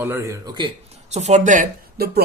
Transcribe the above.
Here. Okay, so for that the